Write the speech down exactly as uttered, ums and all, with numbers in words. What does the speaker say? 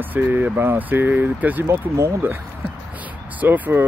C'est ben, c'est quasiment tout le monde, sauf euh,